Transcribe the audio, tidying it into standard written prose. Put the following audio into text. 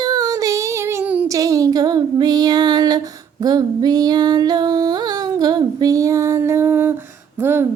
దీవించే గొబ్బియాలో గొబ్బియాలో గొబ్బియాలో.